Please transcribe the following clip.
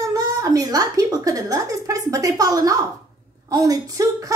love. I mean, a lot of people could have loved this person, but they fallen off. Only two